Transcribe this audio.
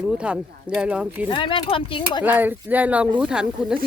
รู้ทันยายลองกิน แม่นความจริงบ่ ยายลองรู้ทันคุณนาที